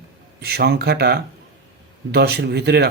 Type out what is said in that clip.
সংখ্যাটা 10-এর ভিতরে।